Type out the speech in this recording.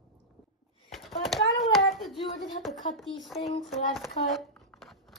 But I found out what I have to do. I just have to cut these things. So that's cut.